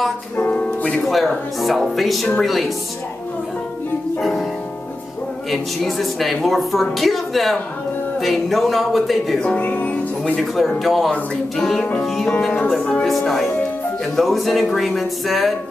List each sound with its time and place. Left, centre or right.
0.4 s music: left
1.0 s a woman's voice: centre
5.5 s a woman's voice: centre
9.6 s music: left
10.4 s a woman's voice: centre
11.1 s music: centre
11.8 s music: centre
13.0 s a woman's voice: centre